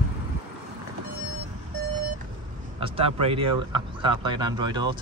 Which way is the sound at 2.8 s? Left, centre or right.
Centre.